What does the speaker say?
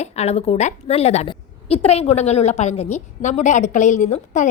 അളവ് കൂടാൻ നല്ലതാണ്. ഇത്രയും ഗുണങ്ങളുള്ള പഴങ്കഞ്ഞി നമ്മുടെ അടുക്കളയിൽ നിന്നും.